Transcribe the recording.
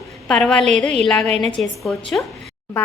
పర్వాలేదు, ఇలాగైనా చేసుకోవచ్చు.